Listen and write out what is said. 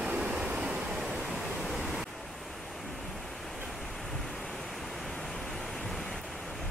(no speech)